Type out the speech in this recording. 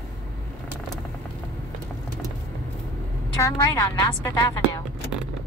Turn right on Maspeth Avenue.